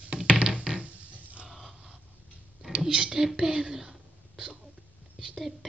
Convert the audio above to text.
Isto é pedra, pessoal. Isto é pedra.